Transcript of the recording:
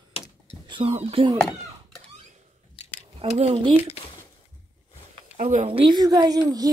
So I'm gonna leave you guys in here.